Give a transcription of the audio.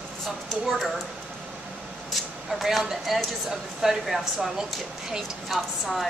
A border around the edges of the photograph so I won't get paint outside.